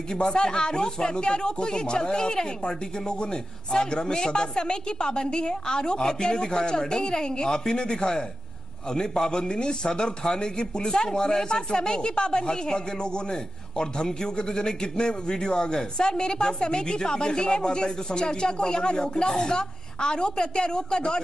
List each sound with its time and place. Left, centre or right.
0.1 s speech: left